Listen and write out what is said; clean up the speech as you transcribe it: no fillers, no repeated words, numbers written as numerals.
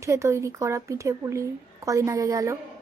পিঠে তৈরি করা, পিঠে পুলি কদিন আগে গেল।